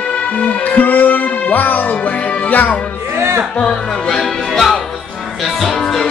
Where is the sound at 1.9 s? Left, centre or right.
Left.